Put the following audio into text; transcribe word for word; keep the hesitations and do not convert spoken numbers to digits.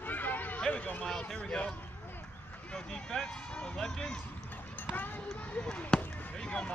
Here we go, Miles. Here we go. Go defense. Go Legends. There you go, Miles.